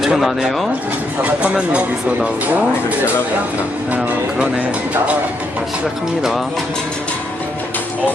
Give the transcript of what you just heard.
엄청나네요. 화면 여기서 나오고. 잘 나오지 않더라. 아, 그러네. 자, 시작합니다.